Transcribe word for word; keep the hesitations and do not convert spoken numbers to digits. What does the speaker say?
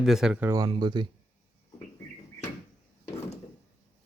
કાયદેસર કરવાનું બધું.